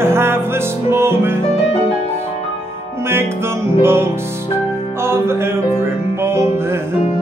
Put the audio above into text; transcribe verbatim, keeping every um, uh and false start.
Have this moment, make the most of every moment.